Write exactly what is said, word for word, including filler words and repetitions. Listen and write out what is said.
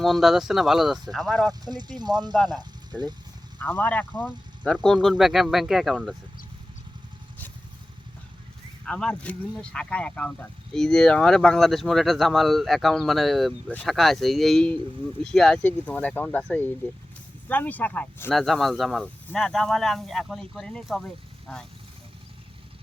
মন্দা যাচ্ছে না ভালো যাচ্ছে? আমার অর্থনীতি মন্দা না। তাহলে? আমার এখন তার কোন কোন ব্যাংকে ব্যাংকে অ্যাকাউন্ট আছে? আমার বিভিন্ন শাখায় অ্যাকাউন্ট আছে। এই যে আমার বাংলাদেশ মোড় একটা জামাল অ্যাকাউন্ট মানে শাখা আছে, এই এই ইসে আছে কি তোমার অ্যাকাউন্ট আছে এই যে? ইসলামী শাখায়? না, জামাল জামাল। না, জামালে আমি এখন ই করিনি, তবে হ্যাঁ।